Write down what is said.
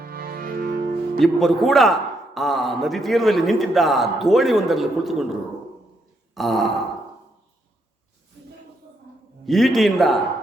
ಇಬ್ಬರು ಕೂಡ ಆ ನದಿ ತೀರದಲ್ಲಿ ನಿಂತಿದ್ದ ಆ ದೋಣಿ ಒಂದರಲ್ಲಿ ಕುಳಿತುಕೊಂಡರು. ಆ ಈಟಿಯಿಂದ.